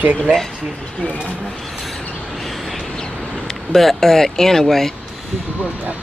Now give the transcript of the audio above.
Check it out, see if it's still on. But anyway.